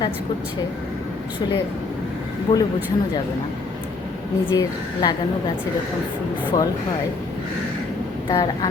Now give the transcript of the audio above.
কাজ করছে আসলে বলে বোঝানো যাবে না। নিজের লাগানো গাছে যখন ফুল ফল হয় তার।